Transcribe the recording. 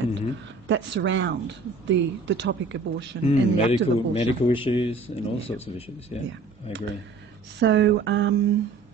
That surround the topic abortion and the act of abortion. Medical issues and all sorts of issues, yeah. I agree. So.